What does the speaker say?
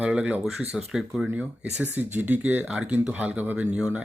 ভালো লাগলে অবশ্যই সাবস্ক্রাইব করে নিও। এসএসসি জিডিকে আর কিন্তু হালকাভাবে নিও না।